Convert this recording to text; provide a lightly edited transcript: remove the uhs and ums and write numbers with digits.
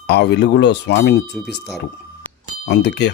ఆ వెలుగులో స్వామిని చూపిస్తారు. అందుకే.